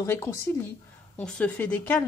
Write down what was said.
Réconcilie, on se fait des câlins.